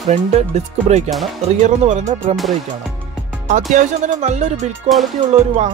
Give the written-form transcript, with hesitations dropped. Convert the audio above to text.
Front disc brake ആണ്, rear എന്ന് പറയുന്നത് ഡ്രം ബ്രേക്ക് ആണ്. അത്യാവശ്യം തന്നെ നല്ലൊരു ബിൽഡ് ക്വാളിറ്റി ഉള്ള ഒരു വാഹനം.